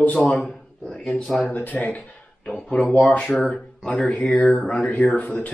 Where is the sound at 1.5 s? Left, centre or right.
Left.